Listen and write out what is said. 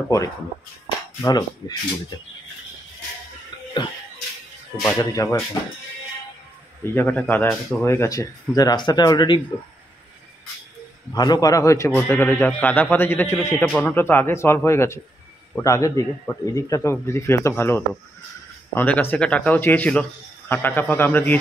পরে ভালো বেশ বলেছে। তো বাজারে যাবো এখন। এই জায়গাটা কাদা এখন তো হয়ে গেছে, যে রাস্তাটা অলরেডি ভালো করা হয়েছে বলতে গেলে, যা কাদা ফাদা যেটা ছিল সেটা প্রবলেমটা তো আগে সলভ হয়ে গেছে, ওটা আগের দিকে, বাট এদিকটা তো যদি ফেলতো ভালো হতো। আমাদের কাছ থেকে টাকাও চেয়েছিল, আর টাকা ফাঁকা আমরা দিয়েছি।